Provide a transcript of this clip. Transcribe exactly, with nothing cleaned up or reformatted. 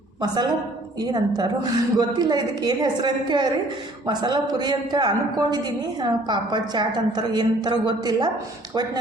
ಮಸಾಲ ಏನಂತಾರೋ ಗೊತ್ತಿಲ್ಲ, ಇದಕ್ಕೆ ಏನು ಹೆಸರು ಅಂತ ಹೇಳಿ ಮಸಾಲ ಪುರಿ ಅಂತ ಅಂದ್ಕೊಂಡಿದ್ದೀನಿ. ಪಾಪಡ್ ಚಾಟ್ ಅಂತಾರೋ ಏನಂತಾರೋ ಗೊತ್ತಿಲ್ಲ. ಒಟ್ಟಿನಲ್ಲಿ.